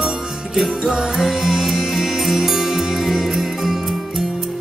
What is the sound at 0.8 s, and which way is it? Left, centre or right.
Music, centre.